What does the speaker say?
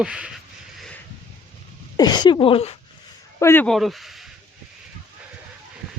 এই বরফ, ওই যে বরফ।